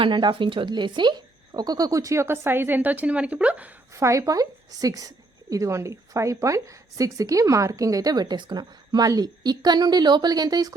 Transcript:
1.5 inch వదిలేసి ఒక్కొక్క కుర్చీ యొక్క సైజ్ ఎంత వచ్చింది మనకి ఇప్పుడు 5.6. ఇదిగోండి 5.6కి మార్కింగ్ అయితే పెట్టేసుకున్నాం. మళ్ళీ ఇక్కడ నుండి లోపలికి ఎంత తీసుకోవాలి?